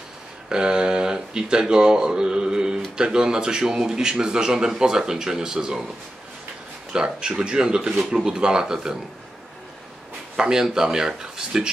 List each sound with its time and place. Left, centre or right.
0.5 s speech: centre
6.9 s speech: centre
10.3 s speech: centre